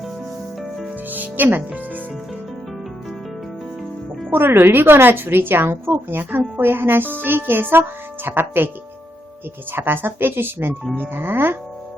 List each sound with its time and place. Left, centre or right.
1.1 s speech: right
4.3 s a woman's voice: right
9.7 s a woman's voice: right